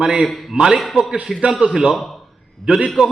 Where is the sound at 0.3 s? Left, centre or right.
Centre.